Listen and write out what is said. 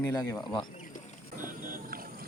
Nila kay ba.